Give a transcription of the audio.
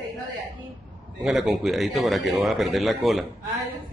Póngala con cuidadito para que no vaya a perder la cola.